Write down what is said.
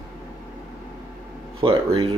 Flat razor.